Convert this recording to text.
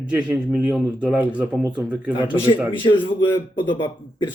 10 milionów dolarów za pomocą wykrywacza metali. Mi się już w ogóle podoba.